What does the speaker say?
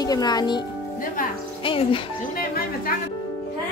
ꯀꯦꯃꯦꯔꯥ ꯑꯅꯤ꯫